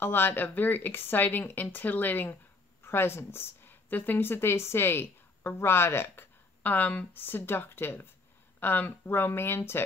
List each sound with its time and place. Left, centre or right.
0.0 s a woman's voice: left